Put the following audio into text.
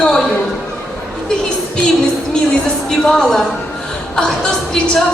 І тихий спів несмілий заспівала, а хто зустрічав.